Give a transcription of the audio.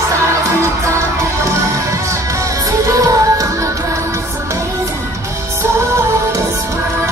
Stars in the dark like a watch. Take it off from the ground, it's amazing. So this world.